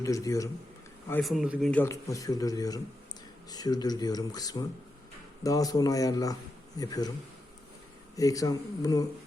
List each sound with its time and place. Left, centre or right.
0.0 s speech: centre
8.1 s speech: centre